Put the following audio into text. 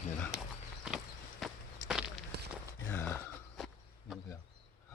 이야, 보세요.